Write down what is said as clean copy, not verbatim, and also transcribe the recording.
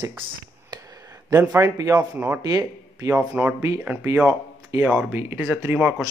6. Then find P of not A, P of not B and P of A or B. It is a 3-mark question.